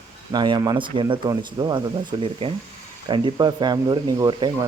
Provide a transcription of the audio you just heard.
நான் என் மனசுக்கு என்ன தோணுச்சுதோ அதை தான் சொல்லியிருக்கேன். கண்டிப்பாக ஃபேமிலியோடு நீங்கள் ஒரு டைம்.